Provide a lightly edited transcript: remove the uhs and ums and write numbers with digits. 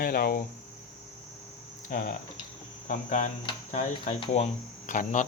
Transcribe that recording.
ให้เรา ทำการใช้ไขควงขันน็อต